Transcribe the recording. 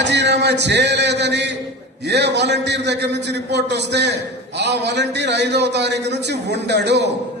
రాజీనామా చేయలేదని ఏ వాలంటీర్ దగ్గర నుంచి రిపోర్ట్ వస్తే ఆ వాలంటీర్ 5వ తారీఖు నుంచి ఉండడు.